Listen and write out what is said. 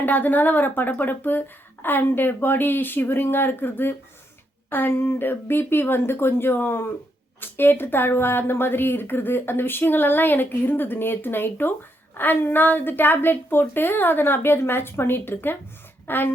And அதனால் வர படபடப்பு அண்டு பாடி ஷிவரிங்காக இருக்கிறது அண்டு பிபி வந்து கொஞ்சம் ஏற்றத்தாழ்வாக அந்த மாதிரி இருக்கிறது, அந்த விஷயங்களெல்லாம் எனக்கு இருந்தது நேற்று நைட்டும். அண்ட் நான் இது டேப்லெட் போட்டு அதை நான் அப்படியே அதை மேட்ச் பண்ணிகிட்ருக்கேன். அண்ட்.